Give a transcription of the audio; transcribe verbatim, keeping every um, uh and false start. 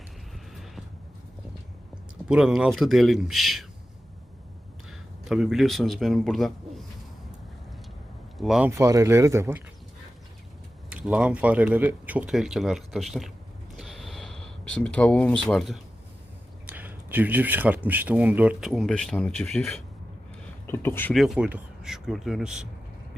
Buranın altı delinmiş. Tabi biliyorsunuz benim burada lağım fareleri de var. Lağım fareleri çok tehlikeli arkadaşlar. Bizim bir tavuğumuz vardı. Civciv çıkartmıştı. on dört on beş tane civciv. Tuttuk şuraya koyduk. Şu gördüğünüz.